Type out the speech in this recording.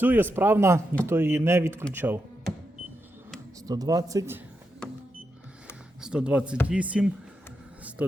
Працює справно, ніхто її не відключав. 120, 128, 100.